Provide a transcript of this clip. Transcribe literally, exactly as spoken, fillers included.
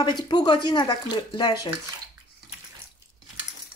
Ma być pół godziny tak leżeć.